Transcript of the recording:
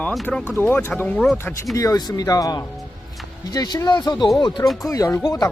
트렁크 도어 자동으로 닫히게 되어 있습니다. 이제 실내에서도 트렁크 열고.